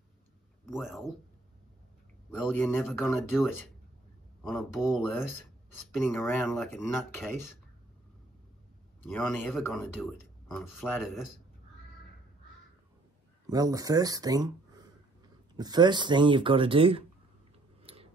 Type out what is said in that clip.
Well, you're never gonna do it on a ball Earth, spinning around like a nutcase. You're only ever gonna do it on a flat Earth. Well, the first thing you've got to do